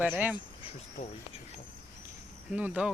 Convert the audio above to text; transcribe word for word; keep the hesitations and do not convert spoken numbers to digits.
Берем. Щось палить чи що? Ну да.